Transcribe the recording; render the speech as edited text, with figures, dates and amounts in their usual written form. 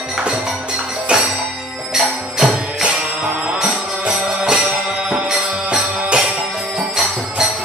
(no speech)